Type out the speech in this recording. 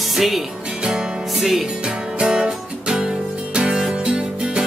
C C.